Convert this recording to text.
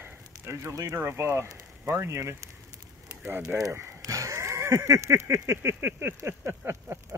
There's your leader of burn unit. God damn.